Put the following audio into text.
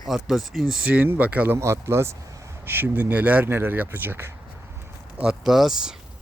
Atlas insin bakalım, Atlas şimdi neler neler yapacak. Atlas.